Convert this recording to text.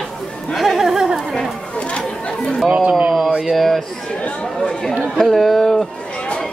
Oh, yes. Hello.